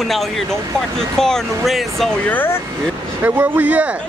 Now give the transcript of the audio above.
Out here, don't park your car in the red zone, you heard? Yeah. Hey, where we at?